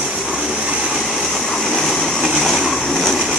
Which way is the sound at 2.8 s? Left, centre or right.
Centre.